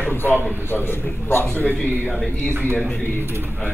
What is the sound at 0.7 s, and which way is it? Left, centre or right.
Speech, left.